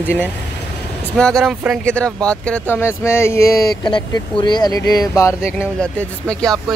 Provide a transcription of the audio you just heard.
Engine है। इसमें अगर हम फ्रंट की तरफ बात करें तो हमें इसमें ये कनेक्टेड पूरी LED बार देखने को मिल जाती है, जिसमें कि आपको।